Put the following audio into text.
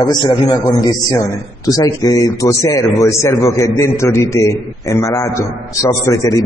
Questa è la prima condizione. Tu sai che il tuo servo, il servo che è dentro di te, è malato, soffre terribilmente.